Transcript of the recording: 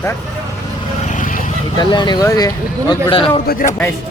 ಈ ಕಲ್ಯಾಣಿಗೆ ಹೋಗಿ ಹೋಗ್ಬಿಡೋಣ.